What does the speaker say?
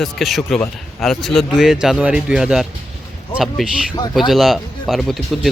আজকে শুক্রবার, আর ছিল 2 জানুয়ারি 2026, উপজেলা পার্বতীপুর, জেলা।